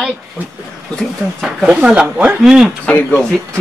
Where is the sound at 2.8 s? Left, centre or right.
Left.